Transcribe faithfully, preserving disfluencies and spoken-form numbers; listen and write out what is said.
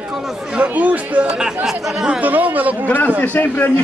La busta! Brutto nome la busta! Grazie sempre agli